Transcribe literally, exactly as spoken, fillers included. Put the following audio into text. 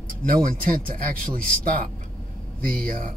No intent to actually stop the uh,